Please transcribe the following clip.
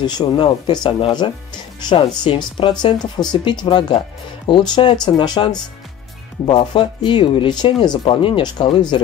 Навык персонажа, шанс 70% усыпить врага. Улучшается на шанс бафа и увеличение заполнения шкалы взрыва.